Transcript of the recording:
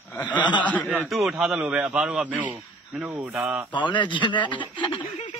သူ့ကိုထားသလိုပဲ အဘတို့က မင်းတို့ကို ဒါ ဘောင်းနဲ့ကျင်းနဲ့။